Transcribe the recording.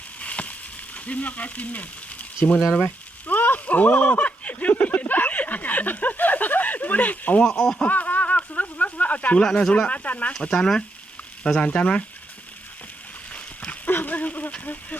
ชิมแล้วก็ชิมเนี่ย ชิมกันแล้วไหม โอ้ เอาออก เอาออก ออก ออก สุกแล้ว สุกแล้ว สุกแล้ว เอาจาน สุกละนะ สุกละ มา จานมา เอาจานมา ประสานจานมา